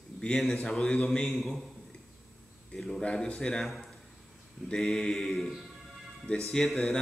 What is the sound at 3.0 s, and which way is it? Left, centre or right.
Speech, left.